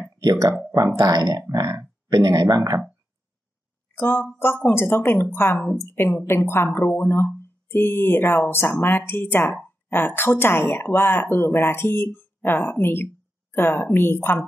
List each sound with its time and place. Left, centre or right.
0.2 s speech: right
3.9 s speech: left